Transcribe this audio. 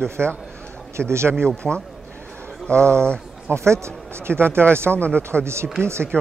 De faire, qui est déjà mis au point. En fait, ce qui est intéressant dans notre discipline, c'est que